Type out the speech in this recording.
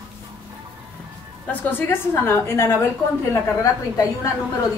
Las consigues en Anabel Country, en la carrera 31, número